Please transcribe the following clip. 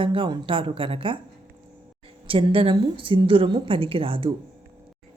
ఉంటారు కనుక చందనము సింధూరము పనికిరాదు.